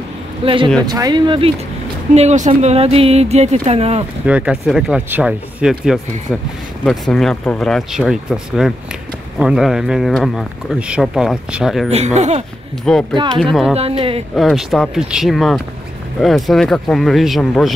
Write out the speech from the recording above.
Ležat na čajevima bit, nego sam radi djeteta na... Joj, kad si rekla čaj, sjetio sam se dok sam ja povraćao i to sve. Onda je mene mama šopala čajevima, dvopekima, Da, zato da ne... štapićima, sa nekakvom rižom, bože.